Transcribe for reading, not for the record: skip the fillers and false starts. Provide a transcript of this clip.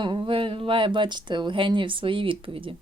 Ви бачите, у геніїв свої відповіді.